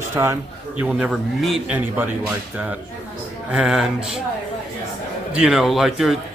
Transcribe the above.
Time. You will never meet anybody like that. And, you know, like there.